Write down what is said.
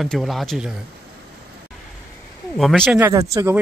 丢垃圾的人。我们现在在这个位。